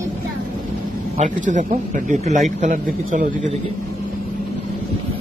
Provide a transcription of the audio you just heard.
আর কিছু দেখো, একটু লাইট কালার দেখি, চলো ওদিকে দেখি।